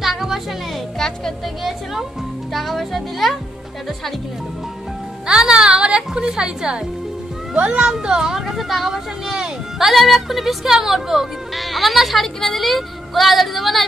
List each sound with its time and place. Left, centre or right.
0.0 s music: centre
0.9 s speech: centre
1.6 s music: centre
2.5 s speech: centre
5.2 s speech: centre
5.7 s a sound: right
7.5 s a child's voice: right
7.8 s speech: centre